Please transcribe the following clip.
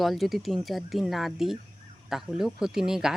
জল যদি 3-4 দিন না দিই তাহলেও ক্ষতি নেই, গাছ।